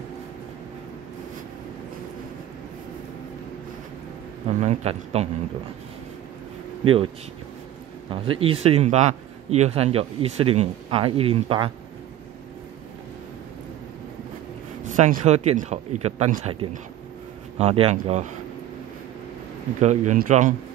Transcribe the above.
还蛮感动的，6级啊，是1408、1239、1405、R108，三颗电头，一个单台电头，啊，两个，一个原装。